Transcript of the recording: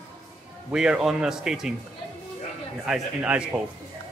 We are on skating in ice hall.